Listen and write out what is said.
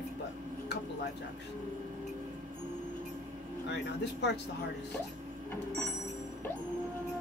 But a couple lives actually. Alright, now this part's the hardest.